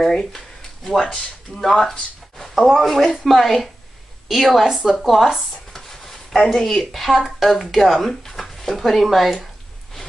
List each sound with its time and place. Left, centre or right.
0.0 s speech: centre
5.7 s a sound: centre
7.2 s speech: centre